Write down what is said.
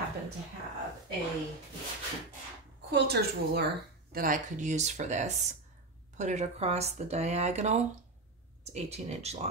Happen to have a quilter's ruler that I could use for this. Put it across the diagonal. It's 18 inch long.